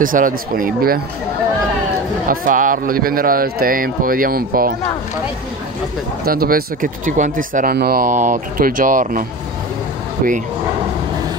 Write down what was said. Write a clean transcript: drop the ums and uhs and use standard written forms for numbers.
Se sarà disponibile a farlo, dipenderà dal tempo, vediamo un po'. Tanto penso che tutti quanti staranno tutto il giorno qui.